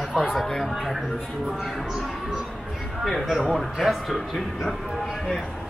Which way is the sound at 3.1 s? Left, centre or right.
Centre.